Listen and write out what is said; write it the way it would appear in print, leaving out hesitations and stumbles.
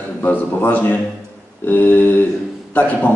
Bardzo poważnie. Taki pomysł.